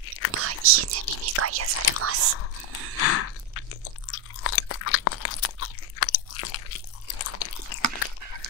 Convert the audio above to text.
あ、いいね、耳が癒されます。